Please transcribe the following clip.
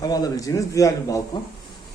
Hava alabileceğiniz güzel bir balkon.